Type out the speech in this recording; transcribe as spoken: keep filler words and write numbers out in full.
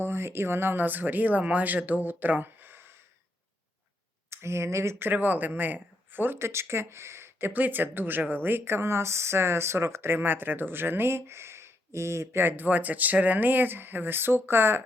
І вона в нас горіла майже до утра. Не відкривали ми форточки. Теплиця дуже велика в нас, сорок три метри довжини і п'ять двадцять ширини, висока.